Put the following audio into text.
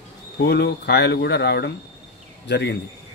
పూలు కాయలు కూడా రావడం జరిగింది.